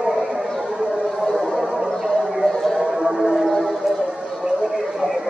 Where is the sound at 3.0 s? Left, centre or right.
Centre.